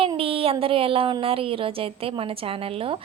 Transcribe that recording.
అండి, అందరూ ఎలా ఉన్నారు? ఈరోజు అయితే మన ఛానల్లో